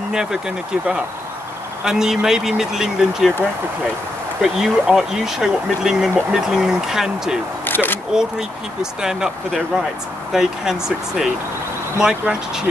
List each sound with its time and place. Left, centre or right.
0.1 s speech: centre
1.9 s speech: centre
4.4 s speech: centre
7.6 s single-lens reflex camera: left
8.1 s speech: centre
10.3 s speech: centre